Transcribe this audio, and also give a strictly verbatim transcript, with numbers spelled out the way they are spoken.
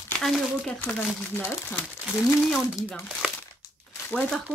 un euro quatre-vingt-dix-neuf, des mini endives. Ouais, par contre,